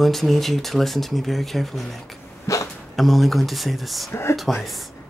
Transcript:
Going to need you to listen to me very carefully, Nick. I'm only going to say this twice.